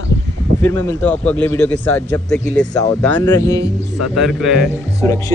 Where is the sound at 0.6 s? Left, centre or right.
Centre.